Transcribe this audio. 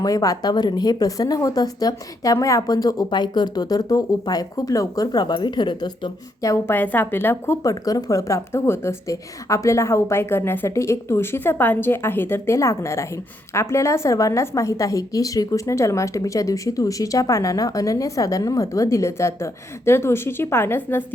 वातावरण हे प्रसन्न होत असतं. त्यामुळे आपण जो उपाय करतो तर तो उपाय खूप लवकर प्रभावी ठरत असतो. त्या उपायाचा आपल्याला खूप पटकन फळ प्राप्त होत असते. आपल्याला हा उपाय करण्यासाठी एक तुळशीचं पान जे आहे तर ते लागणार आहे. आपल्याला सर्वांनाच माहीत आहे की श्रीकृष्ण जन्माष्टमीच्या दिवशी तुळशीच्या पानांना अनन्यसाधारण महत्त्व दिलं जातं. जर तुळशीची पानच नसली